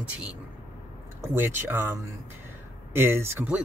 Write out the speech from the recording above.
Which is completely